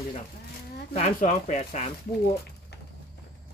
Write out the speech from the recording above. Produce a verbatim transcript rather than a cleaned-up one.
พี่น้อง สามสองแปดสามปู